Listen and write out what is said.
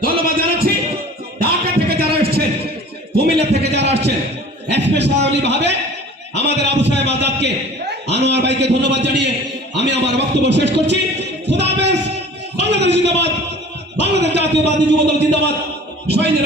ধন্যবাদ জানাচ্ছি। ঢাকা থেকে যারা এসছেন, কুমিল্লা থেকে যারা আসছেন, স্পেশালি ভাবে আমাদের আবু সাহেব আজাদকে, আনোয়ার ভাইকে ধন্যবাদ জানিয়ে আমি আমার বক্তব্য শেষ করছি। খুদা হাফেজ। বাংলাদেশ জিন্দাবাদ, বাংলাদেশ জাতীয়তাবাদী যুবদল জিন্দাবাদ। শহীদ।